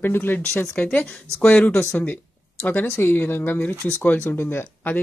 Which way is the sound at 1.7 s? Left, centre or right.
Left.